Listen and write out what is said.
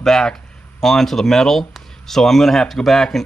Back onto the metal. So I'm going to have to go back and